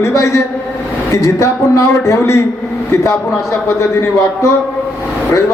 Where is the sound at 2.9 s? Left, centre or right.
Left.